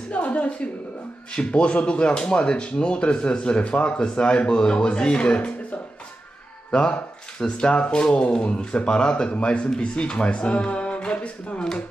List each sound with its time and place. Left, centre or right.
0.1 s a woman's voice: left
1.3 s speech: left
6.7 s speech: left